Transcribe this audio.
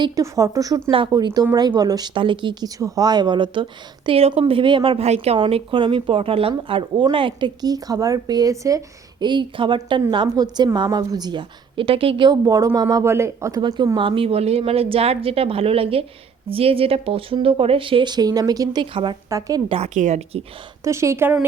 একটু ফটোশ্যুট না করি, তোমরাই বলো তাহলে কি কিছু হয় বলো তো? তো এরকম ভেবেই আমার ভাইকে অনেকক্ষণ আমি পটালাম। আর ও না একটা কী খাবার পেয়েছে, এই খাবারটার নাম হচ্ছে মামা ভুজিয়া। এটাকে কেউ বড় মামা বলে অথবা কেউ মামি বলে, মানে যার যেটা ভালো লাগে, যে যেটা পছন্দ করে সে সেই নামে কিন্তু এই খাবারটাকে ডাকে আর কি। তো সেই কারণে।